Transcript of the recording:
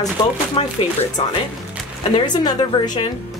Has both of my favorites on it. And there's another version.